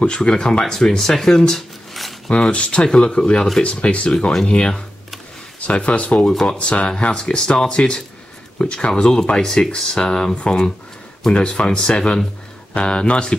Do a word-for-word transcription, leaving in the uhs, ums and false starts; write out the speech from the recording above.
which we're gonna come back to in a second. We'll just take a look at the other bits and pieces that we've got in here. So first of all, we've got uh, how to get started, which covers all the basics um, from Windows Phone seven. Uh, nicely